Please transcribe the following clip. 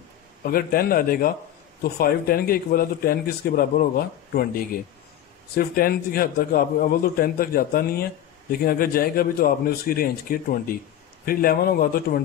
अगर 10 आ जाएगा तो 5 10 के इक्वल है, तो 10 किसके बराबर होगा? 20 के। सिर्फ 10 की हद तक आप, अव्वल तो 10 तक जाता नहीं है, लेकिन अगर जाएगा भी तो आपने उसकी रेंज के 20, फिर 11 होगा तो 20।